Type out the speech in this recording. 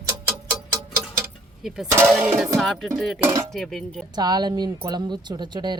இப்போ சால மீனை சாப்பிட்டுட்டு டேஸ்ட்டு எப்படின்னு சொல்லி சால மீன் குழம்பு சுட சுட.